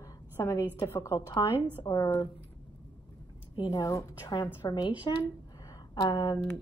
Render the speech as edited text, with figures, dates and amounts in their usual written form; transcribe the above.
some of these difficult times or, you know, transformation.